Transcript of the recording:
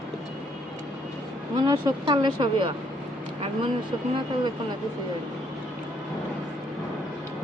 মনের সুখ থাকলে সবই হয়, আর মনের সুখ না থাকলে কোনো কিছু হয় না।